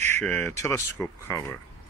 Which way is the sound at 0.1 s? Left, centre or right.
Centre.